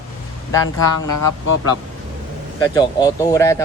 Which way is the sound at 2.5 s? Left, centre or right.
Centre.